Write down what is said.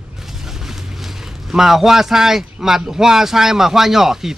Mà hoa sai, mà hoa nhỏ thì.